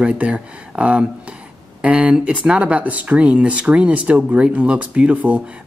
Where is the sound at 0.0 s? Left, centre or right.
Centre.